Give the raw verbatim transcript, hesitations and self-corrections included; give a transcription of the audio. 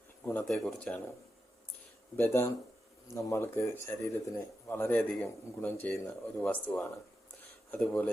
ഗുണത്തെക്കുറിച്ചാണ്. ബദാം നമ്മൾക്ക് ശരീരത്തിന് വളരെയധികം ഗുണം ചെയ്യുന്ന ഒരു വസ്തുവാണ്. അതുപോലെ.